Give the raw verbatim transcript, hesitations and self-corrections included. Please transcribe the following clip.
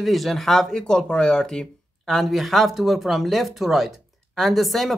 Division have equal priority, and we have to work from left to right. And the same.